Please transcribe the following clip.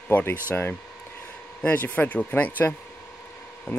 body. So there's your Federal connector, and